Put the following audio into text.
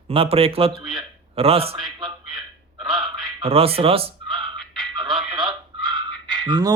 Наприклад, раз, раз, раз. Ну.